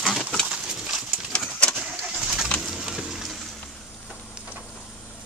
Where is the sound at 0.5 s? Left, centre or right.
Centre.